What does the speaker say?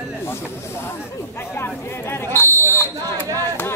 Dai, ragazzi, dai, ragazzi, dai, dai, dai.